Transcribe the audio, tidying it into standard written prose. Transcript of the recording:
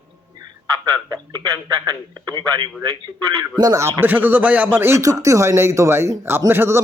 আপনার কাছ থেকে আমি টাকা নিচ্ছি, আমি বাড়ি বুঝাইছি, দলিল। না না, আপনার সাথে তো ভাই আবার এই চুক্তি হয় নাই তো ভাই, আপনার সাথে তো।